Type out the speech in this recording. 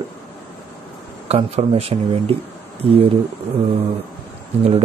കൺഫർമേഷന് വേണ്ടി ഈ ഒരു നിങ്ങളുടെ.